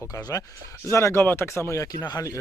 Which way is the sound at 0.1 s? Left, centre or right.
Left.